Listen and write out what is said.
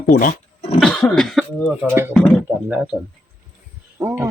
ปู่เนาะ เออ เท่าไรก็บ่ได้จำแล้วตอน โอ้